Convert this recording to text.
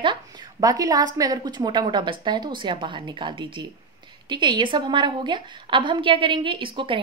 बाकी लास्ट में अगर कुछ मोटा मोटा बचता है तो उसे आप बाहर निकाल दीजिए। ठीक है, ये सब हमारा हो गया। अब हम क्या करेंगे, इसको करेंगे।